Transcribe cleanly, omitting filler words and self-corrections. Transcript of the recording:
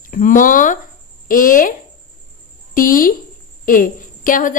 म A T A क्या हो।